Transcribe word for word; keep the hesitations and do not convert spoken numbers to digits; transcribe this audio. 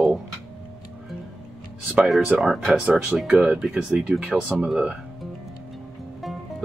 Spiders that aren't pests are actually good because they do kill some of the, the